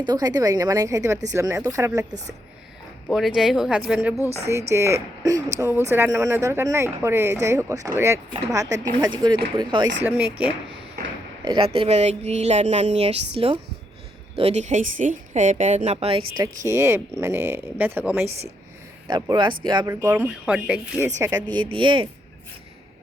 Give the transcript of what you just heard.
তো খাইতে পারি না, বানাই খাইতে পারতেছিলাম না, এত খারাপ লাগতেছে। পরে যাই হোক হাজব্যান্ডরে বলছি যে, ও বলছে রান্না বান্না দরকার নাই। পরে যাই হোক কষ্ট করে একটু ভাত আর ডিম ভাজি করে দুপুরে খাওয়াইছিলাম মেয়েকে। রাতের বেলায় গ্রিল আর নান নিয়ে আসছিল, তো ওইটি খাইছি। খাইয়ে নাপা এক্সট্রা খেয়ে মানে ব্যথা কমাইছি। তারপর আজকে আবার গরম হট ব্যাগ দিয়ে ছেঁকা দিয়ে দিয়ে।